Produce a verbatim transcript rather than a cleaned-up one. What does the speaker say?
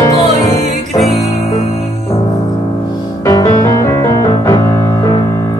Po igri.